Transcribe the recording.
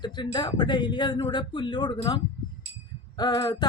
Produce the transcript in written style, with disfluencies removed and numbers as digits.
ഇട്ടിട്ടുണ്ട്. അപ്പോൾ ഡെയിലി അതിനൂടെ പുല്ല് കൊടുക്കണം.